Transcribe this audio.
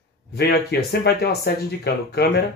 Venho aqui, ó, sempre vai ter uma seta indicando câmera.